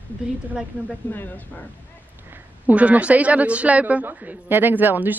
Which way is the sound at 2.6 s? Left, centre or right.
Right.